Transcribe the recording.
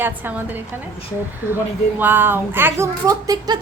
আছে আমাদের এখানে। সব কুরবানিদের। ওয়াও, একদম প্রত্যেকটা।